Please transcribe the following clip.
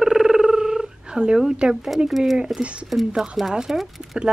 Hallo, daar ben ik weer. Het is een dag later. Het